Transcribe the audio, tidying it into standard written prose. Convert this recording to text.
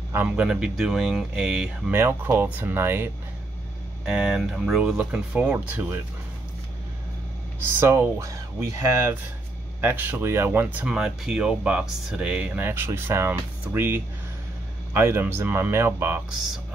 I'm going to be doing a mail call tonight, and I'm really looking forward to it. So we have, actually, I went to my P.O. box today and I actually found three items in my mailbox.